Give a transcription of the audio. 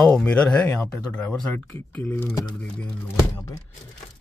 ओ mirror है यहाँ पे, तो ड्राइवर साइड के लिए भी मिरर दे दिया इन लोगों ने यहाँ पे।